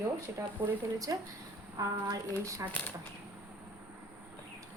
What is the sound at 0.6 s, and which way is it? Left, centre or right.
A woman's voice, right.